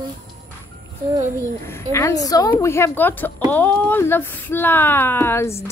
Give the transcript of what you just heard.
And so we have got all the flowers.